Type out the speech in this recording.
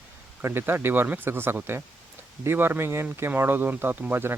ಖಂಡಿತ deworming success ಆಗುತ್ತೆ. Deworming ಏನಕ್ಕೆ ಮಾಡೋದು ಅಂತ ತುಂಬ ಜನ.